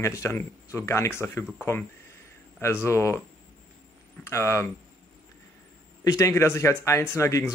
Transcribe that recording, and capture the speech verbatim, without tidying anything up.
Hätte ich dann so gar nichts dafür bekommen. Also, ähm, ich denke, dass ich als Einzelner gegen